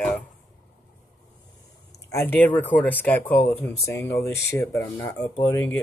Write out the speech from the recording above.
I did record a Skype call of him saying all this shit, but I'm not uploading it.